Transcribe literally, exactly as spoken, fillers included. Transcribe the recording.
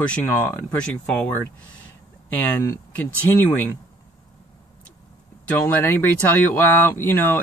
Pushing on, pushing forward, and continuing. Don't let anybody tell you, well, you know,